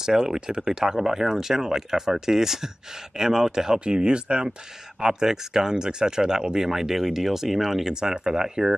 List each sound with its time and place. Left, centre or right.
0.0 s speech: centre
5.0 s speech: centre